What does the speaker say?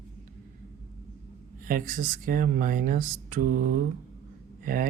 X square minus two.